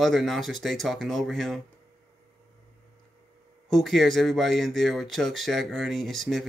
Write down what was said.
Other announcers stay talking over him. Who cares? Everybody in there or Chuck, Shaq, Ernie, and Smith.